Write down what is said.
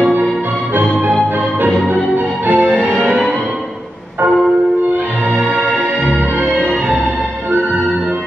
(no speech)